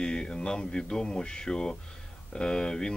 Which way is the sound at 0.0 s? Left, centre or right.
Left.